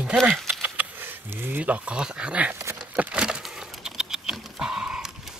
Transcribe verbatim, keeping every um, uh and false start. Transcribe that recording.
Thế này. Ý, đỏ có sẵn này.